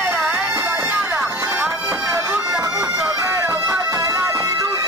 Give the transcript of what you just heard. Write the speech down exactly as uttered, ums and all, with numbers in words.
Española. A mí me gusta mucho, pero falta el aguilucho.